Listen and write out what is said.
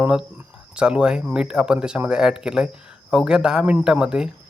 चालू आहे. मीठ आपण त्याच्यामध्ये ॲड केलं आहे. अवघ्या 10 मिनटामध्ये.